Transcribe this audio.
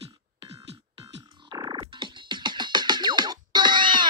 (no speech)